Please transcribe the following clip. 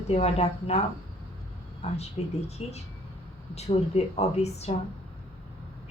দেওয়া ডাক নাম আসবে দেখিস, ঝরবে অবিশ্রাম।